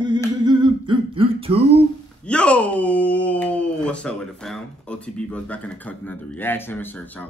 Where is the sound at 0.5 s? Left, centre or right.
Centre.